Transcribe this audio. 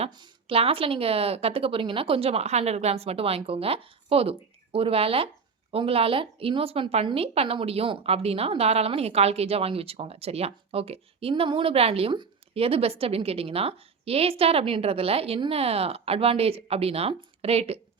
கிளாஸ்ல நீங்க கத்துக்க போறீங்கன்னா, கொஞ்சமா 100 கிராம்ஸ் மட்டும் வாங்கிக்கோங்க. போதும். ஒரு வேள உங்களால இன்வெஸ்ட்மென்ட் பண்ணி பண்ண முடியும் அப்படின்னா, தாராளமா நீங்க 1/4 கேஜியா வாங்கி வச்சுக்கோங்க. சரியா? ஓகே. இந்த 3 பிராண்ட்லயும் எது பெஸ்ட் அப்படின்னு கேட்டீங்கன்னா, ஏ ஸ்டார் அப்படின்றதுல என்ன அட்வான்டேஜ் அப்படின்னா, ரேட்டு.